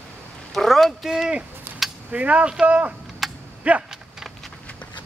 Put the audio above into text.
Pronti? Più in alto, via!